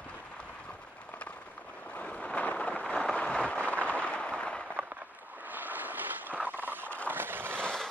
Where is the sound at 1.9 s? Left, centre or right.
Left.